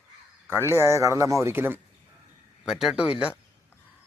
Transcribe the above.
കള്ളിയായ കടലമ്മ ഒരിക്കലും പെറ്റിട്ടുമില്ല.